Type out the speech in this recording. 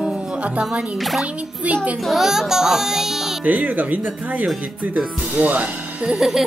頭にウサ耳ついてんの。かわいい。っていうかみんな太陽ひっついてる、すごい。